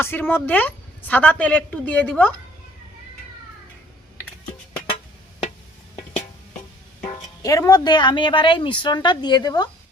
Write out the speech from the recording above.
বাসির মধ্যে সাদা তেল একটু দিয়ে দিব। এর মধ্যে আমি এবার এই মিশ্রণটা দিয়ে দেব।